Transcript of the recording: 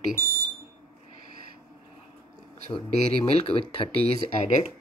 So dairy milk with 30 is added.